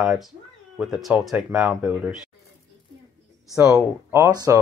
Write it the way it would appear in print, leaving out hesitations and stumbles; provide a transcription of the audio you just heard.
With the Toltec Moundbuilders. So also,